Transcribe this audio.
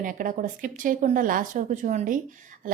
ఎక్కడా కూడా స్కిప్ చేయకుండా లాస్ట్ వరకు చూడండి.